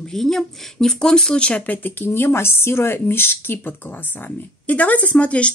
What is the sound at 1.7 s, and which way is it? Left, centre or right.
Speech, left.